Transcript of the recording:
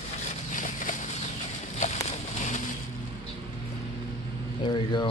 There you go.